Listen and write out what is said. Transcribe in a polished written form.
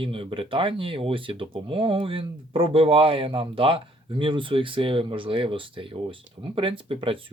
Британії, ось і допомогу він пробиває нам, да, в міру своїх сил і можливостей. Ось. Тому, в принципі, працює.